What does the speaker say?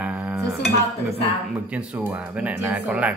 Su su bao tử xào. Mực chiên xù à, với lại là có lạc.